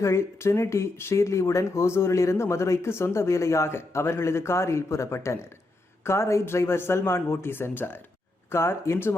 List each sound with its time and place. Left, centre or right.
0.0 s speech: left